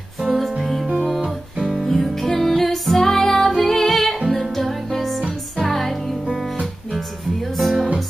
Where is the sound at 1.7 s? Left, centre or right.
Centre.